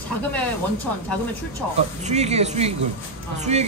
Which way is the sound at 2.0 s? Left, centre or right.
Centre.